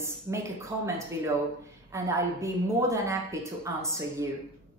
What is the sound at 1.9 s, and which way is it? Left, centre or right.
Speech, centre.